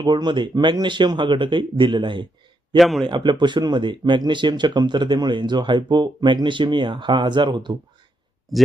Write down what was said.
गोल्डमध्ये magnesium हा घटकही दिलेला आहे. यामुळे आपल्या पशूंमध्ये मॅग्नेशियमच्या कमतरतेमुळे जो हायपोमॅग्नेशिमिया हा आजार होतो, जे